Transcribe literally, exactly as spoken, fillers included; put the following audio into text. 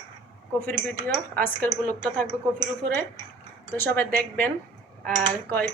কফির ভিডিও। আজকের ব্লগটা থাকবে কফির উপরে, তো সবাই দেখবেন। আর কয়।